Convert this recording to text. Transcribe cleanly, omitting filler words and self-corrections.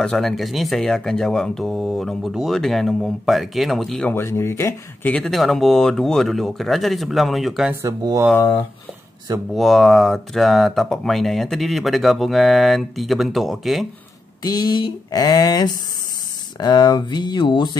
Soalan dekat sini saya akan jawab untuk nombor 2 dengan nombor 4. Okey, nombor 3 kamu buat sendiri. Okey. Okey, kita tengok nombor 2 dulu. Okey, rajah di sebelah menunjukkan sebuah tapak permainan yang terdiri daripada gabungan tiga bentuk. Okey. T, S, V, U.